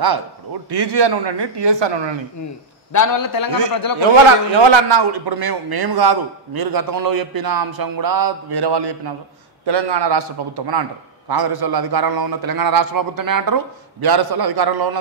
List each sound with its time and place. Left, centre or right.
0.7 s a man's voice: right
2.9 s a man's voice: left
4.6 s a man's voice: right